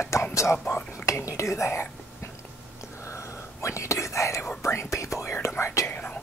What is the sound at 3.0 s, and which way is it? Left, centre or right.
Whispering, left.